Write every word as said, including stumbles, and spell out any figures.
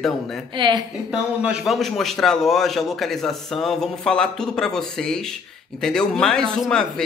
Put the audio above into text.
Né? É. Então nós vamos mostrar a loja, a localização, vamos falar tudo pra vocês, entendeu? Mais uma vez.